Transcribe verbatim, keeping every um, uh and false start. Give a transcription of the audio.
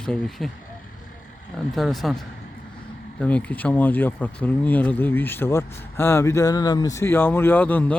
Tabii ki. Enteresan. Demek ki çam ağacı yapraklarının yaradığı bir iş de var. Ha, bir de en önemlisi yağmur yağdığında.